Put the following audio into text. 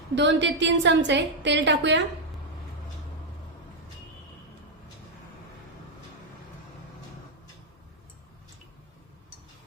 2 ते 3 चमचे तेल टाकूया.